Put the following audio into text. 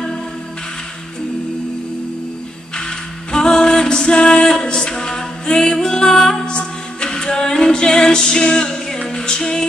Paul and Silas thought they were lost. The dungeon shook and the chains.